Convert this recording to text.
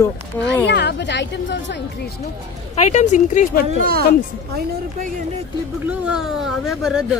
Yeah, but items also increased, no? Items increase, but comes. 500 ರೂಪಾಯಿಗೆ ಅಂದ್ರೆ ಕ್ಲಿಪ್ಗಳು ಅವೇ ಬರೋದು.